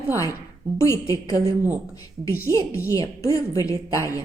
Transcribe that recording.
Давай бити килимок, б'є, б'є, пил вилітає.